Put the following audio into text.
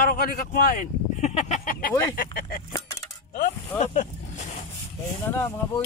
Araw ka di ka kumain. Uy! Up! Up! Kaya na mga boy.